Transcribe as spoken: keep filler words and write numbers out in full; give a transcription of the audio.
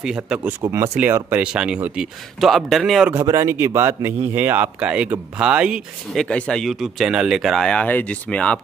हद तक उसको मसले और परेशानी होती। तो अब डरने और घबराने की बात नहीं है। आपका एक भाई एक ऐसा यूट्यूब चैनल लेकर आया है जिसमें आप।